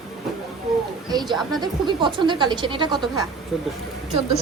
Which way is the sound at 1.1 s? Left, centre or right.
Centre.